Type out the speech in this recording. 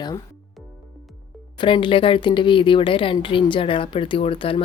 ഫ്രണ്ടിലെ കഴുത്തിന്റെ വീതി ഇവിടെ 2.5 ഇഞ്ച് അടയാളപ്പെടുത്തി കൊടുത്താൽ.